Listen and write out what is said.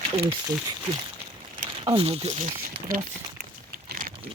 Листочки. А ну дивись. Раз.